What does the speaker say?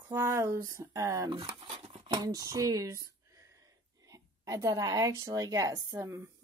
clothes and shoes that I actually got some.